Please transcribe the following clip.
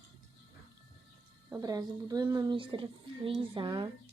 Dobra, zbudujmy Mr. Freeza.